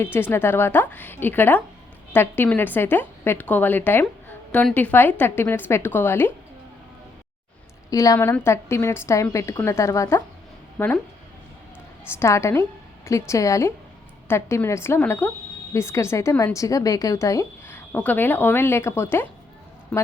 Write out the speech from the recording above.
Click చేసిన తర్వాత ఇక్కడ 30 మినిట్స్ అయితే పెట్టుకోవాలి. టైం 25-30 మినిట్స్ పెట్టుకోవాలి. ఇలా మనం 30 మినిట్స్ టైం పెట్టుకున్న తర్వాత మనం స్టార్ట్ అని క్లిక్ చేయాలి. 30 మినిట్స్లో మనకు బిస్కెట్స్ అయితే మంచిగా బేక్ అవుతాయి. ఒకవేళ ఓవెన్ లేకపోతే.